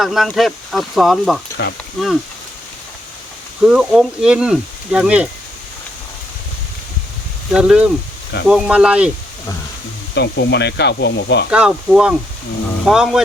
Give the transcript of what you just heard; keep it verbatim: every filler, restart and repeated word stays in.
นางเทพอัปสรบอก ครับ อืม คือองค์อินอย่างนี้อย่าลืม ครับ พวงมาลัย ต้องพวงมาลัยเก้าพวงบ่พ่อ เก้าพวง อืม คล้องไว้